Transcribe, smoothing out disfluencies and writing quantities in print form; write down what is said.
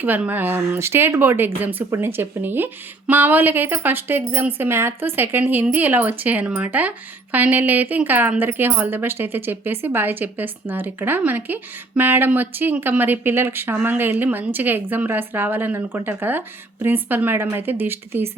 State board exams ఇప్పుడు నేను చెప్పినవి. మా వాళ్ళకైతే first exams math, second Hindi ఇలా వచ్చాయన్నమాట. ఫైనల్లీ అయితే ఇంకా అందరికీ all the best అయితే చెప్పేసి బాయ్ చెప్పేస్తున్నారు. ఇక్కడ మనకి మేడం వచ్చి ఇంకా మరి పిల్లలు క్షేమంగా వెళ్ళి మంచిగా ఎగ్జామ్ రాసి రావాలని అనుకుంటారు కదా, ప్రిన్సిపల్ మేడం అయితే దిష్టి తీసి.